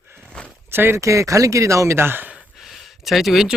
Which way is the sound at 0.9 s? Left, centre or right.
Right.